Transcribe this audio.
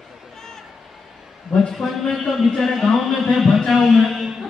बचपन में तो बेचारे गांव में थे, भचाऊ में।